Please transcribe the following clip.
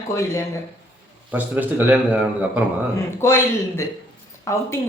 கோயில் எங்க? First first கல்யாணம் ஆனதுக்கு அப்புறமா? கோயில் இது அவுட்டிங்.